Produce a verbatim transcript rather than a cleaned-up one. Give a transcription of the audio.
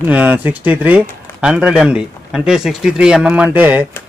sixty three hundred M D అంటే sixty three MM అంటే.